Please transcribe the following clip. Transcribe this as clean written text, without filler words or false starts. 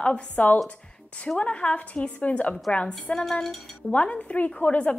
Of salt, 2.5 teaspoons of ground cinnamon, 1 3/4 of